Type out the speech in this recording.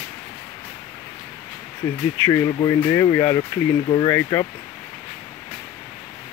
This is the trail going there. We have to clean, go right up.